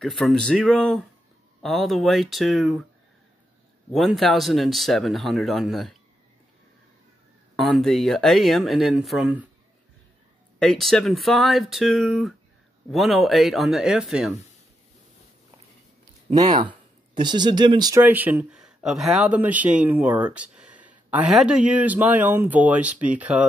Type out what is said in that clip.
From 0 all the way to 1,700 on the AM, and then from 875 to 108 on the FM. Now, this is a demonstration of how the machine works. I had to use my own voice because